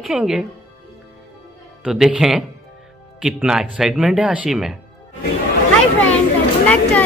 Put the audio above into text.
देखेंगे। तो देखें कितना एक्साइटमेंट है आशी में। Hi friends, welcome back to